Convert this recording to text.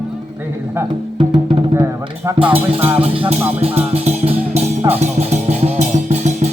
นี่แหละ วันนี้ชักเบาไม่มาวันนี้ชักเบาไม่มา โอ้โห